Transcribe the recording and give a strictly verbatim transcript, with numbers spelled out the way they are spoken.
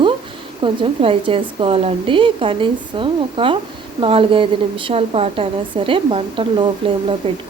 కొంచెం ఫ్రై చేసుకోవాలండి. కనీసం ఒక నాలుగైదు నిమిషాల పాటు అయినా సరే మంటను లో ఫ్లేమ్లో పెట్టుకు.